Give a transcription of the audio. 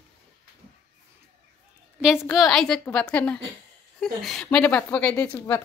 Let's go, आइज भात खान। मैले भात पकाइदिएछु, भात।